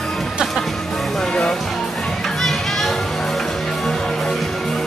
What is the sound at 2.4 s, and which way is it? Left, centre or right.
Children playing, centre.